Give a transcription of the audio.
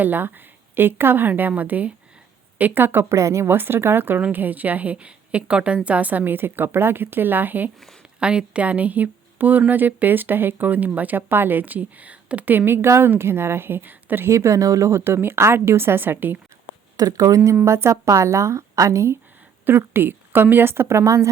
याला एका भांड्यामध्ये एका कपड्याने वस्त्रगाळ करून घ्यायची आहे. एक कॉटनचा असा मी इथे कपडा घेतलेला आहे आणि त्याने ही पूर्ण जे पेस्ट आहे कडुनिंबाच्या पाल्याची, तर ते मी गाळून घेणार आहे. तर हे बनवलं होतं मी 8 दिवसासाठी. तर कडुनिंबाचा पाला आणि तुरटी कमी जास्त प्रमाण.